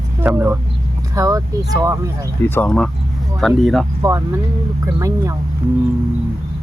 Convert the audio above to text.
จำได้ว่า เขาตี 2นี่แหละ ตี 2เนาะฝันดีเนาะ บอนมันลุกขึ้นมาเหี่ยว อืม